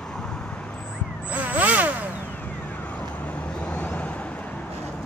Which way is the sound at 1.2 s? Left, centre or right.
Right.